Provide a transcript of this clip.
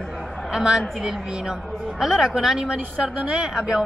Amanti del vino. Allora, con Anima di Chardonnay abbiamo